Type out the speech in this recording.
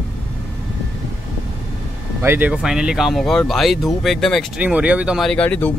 भाई देखो फाइनली काम होगा। और भाई धूप एकदम एक्सट्रीम हो रही है अभी तो, हमारी गाड़ी धूप।